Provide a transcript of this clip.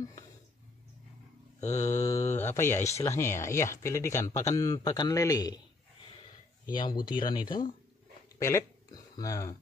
Apa ya istilahnya ya? Iya, pelet ikan, pakan lele yang butiran itu, pelet. Nah.